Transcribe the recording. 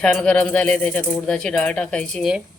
छान गरम झाले, त्याच्यात उडदाची डाळ टाकायची आहे.